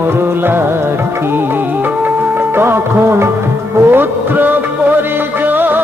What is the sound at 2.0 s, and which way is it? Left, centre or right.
Music of bollywood, right.